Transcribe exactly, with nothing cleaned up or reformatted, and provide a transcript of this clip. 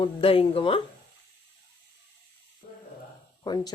ముద్ద ఇంగువ కొంచెం.